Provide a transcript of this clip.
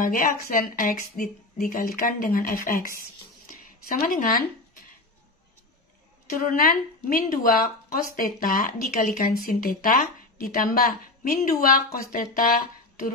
G aksen X dikalikan dengan Fx. Sama dengan turunan min 2 cos theta dikalikan sin theta ditambah min 2 cos theta.